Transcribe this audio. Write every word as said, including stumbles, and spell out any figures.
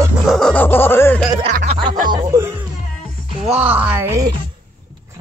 Why?